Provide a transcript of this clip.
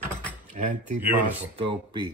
Antipasto pizza.